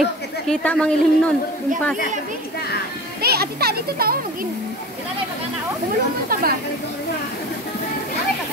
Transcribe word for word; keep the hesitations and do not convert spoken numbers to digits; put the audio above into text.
Kita mang ilim nun. Impas. Te, atita dito tao magin. Kumulong ta ba?